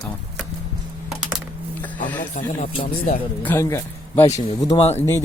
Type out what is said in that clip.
Anlat kanka ne yapacağımızı da. Kanka bak şimdi bu duman neydi?